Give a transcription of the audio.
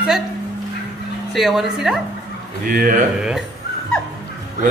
That's it. So you want to see that? Yeah. Yeah.